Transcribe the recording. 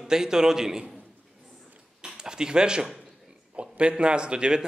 Tejto rodiny. A v tých veršoch od 15 do 19.